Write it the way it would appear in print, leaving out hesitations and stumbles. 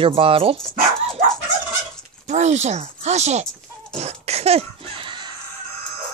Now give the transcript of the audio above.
Bottle. Bruiser, hush it.